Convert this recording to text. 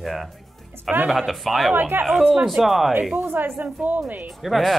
Yeah. I've never had the fire one, though. Bullseye! It bullseyes them for me. You're about